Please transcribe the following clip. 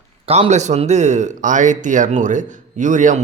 Complex வந்து 1200, urea.